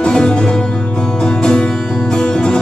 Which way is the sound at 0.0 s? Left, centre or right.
Left.